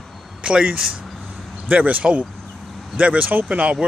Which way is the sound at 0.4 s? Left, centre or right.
Right.